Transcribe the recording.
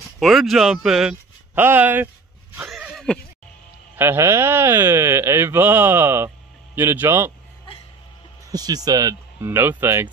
We're jumping. Hi. Hey, hey, Ava. You going to jump? She said, no thanks.